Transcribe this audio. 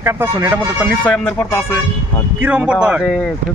কাটতাছেন, এটার মধ্যে তো নিশ্চয়ই আপনার পড়তা আছে, কিরকম পড়তা হয়?